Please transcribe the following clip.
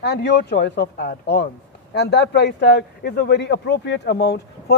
and your choice of add-ons. And that price tag is a very appropriate amount for